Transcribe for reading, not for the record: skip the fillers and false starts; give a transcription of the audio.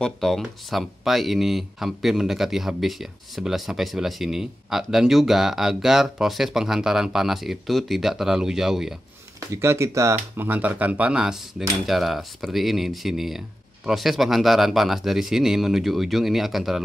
potong sampai ini hampir mendekati habis ya, sebelah sampai sebelah sini. Dan juga agar proses penghantaran panas itu tidak terlalu jauh ya. Jika kita menghantarkan panas dengan cara seperti ini di sini ya, proses penghantaran panas dari sini menuju ujung ini akan terlalu